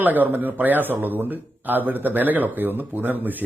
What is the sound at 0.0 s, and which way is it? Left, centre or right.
Speech, right.